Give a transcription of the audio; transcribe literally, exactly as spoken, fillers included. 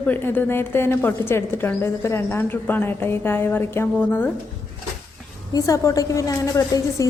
ഇത് നേരത്തെ തന്നെ പൊട്ടിച്ചെടുത്തിട്ടുണ്ട്. ഇതിപ്പോൾ രണ്ടാം ട്രിപ്പാണ് കേട്ടോ ഈ കായ പറിക്കാൻ പോകുന്നത്. ഈ സപ്പോട്ടയ്ക്ക് പിന്നെ അങ്ങനെ പ്രത്യേകിച്ച്.